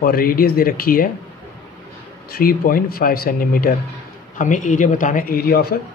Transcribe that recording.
और रेडियस दे रखी है 3.5 सेंटीमीटर। हमें एरिया बताना है, एरिया ऑफ।